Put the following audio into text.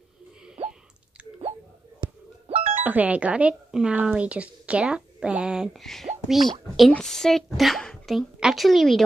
Okay, I got it. Now we just get up and we insert the thing. Actually, we don't.